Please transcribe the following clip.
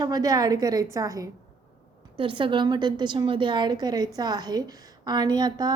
त्यामध्ये ॲड करायचं आहे. तर सगळं मटण त्याच्यामध्ये ॲड करायचं आहे. आणि आता.